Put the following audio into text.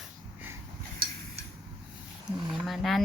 มาด้าน